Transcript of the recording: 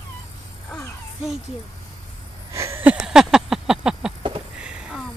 Oh, thank you. Oh.